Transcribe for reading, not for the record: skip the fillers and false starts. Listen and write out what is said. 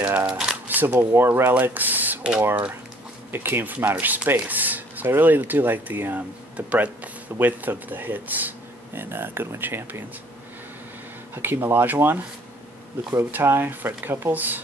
Civil War relics, or it came from outer space. So I really do like the breadth, the width of the hits in Goodwin Champions. Hakeem Olajuwon, Luc Robitaille, Fred Couples.